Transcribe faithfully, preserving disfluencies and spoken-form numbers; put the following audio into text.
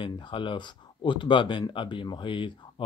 Khalaf, Utba bin Abi Muhayt.